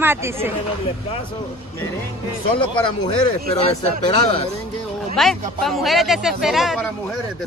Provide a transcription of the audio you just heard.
Más dice. Doble paso, merengue. Solo para mujeres, pero desesperadas. Vaya, para mujeres desesperadas. Solo para mujeres.